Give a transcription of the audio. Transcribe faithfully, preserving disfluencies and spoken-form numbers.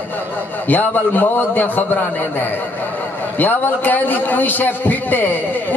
या वल मौत दियां खबरां देंदा है, या वल कहीं दी कोई शै फिटे।